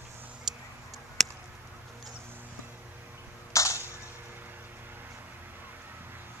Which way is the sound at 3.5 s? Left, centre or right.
Left.